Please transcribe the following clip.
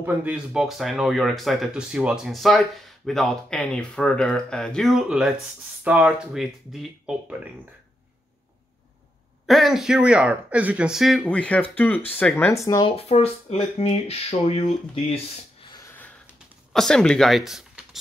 Open this box. I know you're excited to see what's inside. Without any further ado, let's start with the opening. And here we are. As you can see, we have two segments. Now, first, let me show you this assembly guide.